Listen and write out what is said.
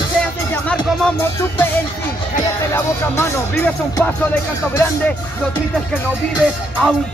Se hace llamar como Motupe en sí. Cállate la boca, mano, vives a un paso de Canto Grande. Lo triste es que no vives a un